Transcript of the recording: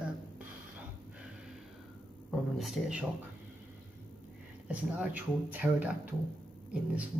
I'm in a state of shock. There's an actual pterodactyl in this.